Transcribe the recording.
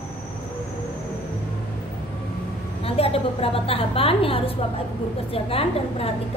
Nanti ada beberapa tahapan yang harus Bapak Ibu guru kerjakan dan perhatikan.